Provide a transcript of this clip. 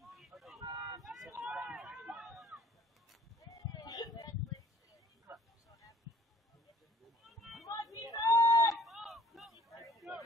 Come on, defense!